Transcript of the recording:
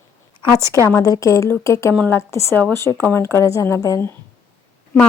আজকে আমাদেরকে এই লুকে কেমন লাগতেছে অবশ্যই কমেন্ট করে জানাবেন। মা।